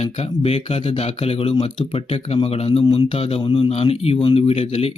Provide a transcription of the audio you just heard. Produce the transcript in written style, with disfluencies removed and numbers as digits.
ಬೇಕಾದ ದಾಖಲೆಗಳು ಮತ್ತು ಪಠ್ಯಕ್ರಮಗಳನ್ನು ಮುಂತಾದವನ್ನು ನಾನು ಈ ಒಂದು ವಿಡಿಯೋದಲ್ಲಿ.